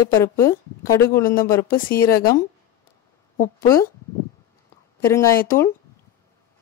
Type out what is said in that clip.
பருப்பு, கடுகு, உளுந்தம்பருப்பு, சீரகம், உப்பு, பெருங்காயத்தூள்.